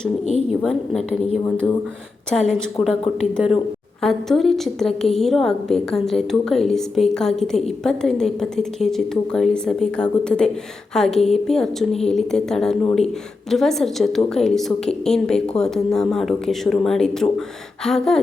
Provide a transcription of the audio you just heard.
ಈ ಯುವ ನಟನಿಗೆ ಒಂದು ಚಾಲೆಂಜ್ ಕೂಡ ಕೊಟ್ಟಿದ್ದರು. ಅದ್ದೂರಿ ಚಿತ್ರಕ್ಕೆ ಹೀರೋ ಆಗಬೇಕಂದ್ರೆ ತೂಕ ಇಳಿಸಬೇಕಾಗಿದೆ. 20ರಿಂದ 25 ಕೆಜಿ ತೂಕ ಇಳಿಸಬೇಕಾಗುತ್ತದೆ. ಹಾಗೆ ಎ.ಪಿ. ಅರ್ಜುನ್ ಹೇಳಿದ್ದೇ ತಡ ನೋಡಿ, ಧ್ರುವ ಸರ್ಜಾ ತೂಕ ಇಳಿಸೋಕೆ ಏನು ಬೇಕೋ ಅದನ್ನು ಮಾಡೋಕೆ ಶುರು ಮಾಡಿದ್ರು. ಹಾಗಾಗಿ.